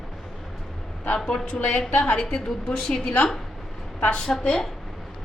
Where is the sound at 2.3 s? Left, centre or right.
Centre.